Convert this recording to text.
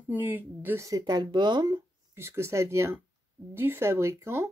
Contenu de cet album, puisque ça vient du fabricant.